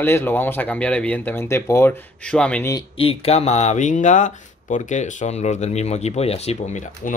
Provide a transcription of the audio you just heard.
Lo vamos a cambiar evidentemente por Tchouaméni y Camavinga, porque son los del mismo equipo y así, pues mira, uno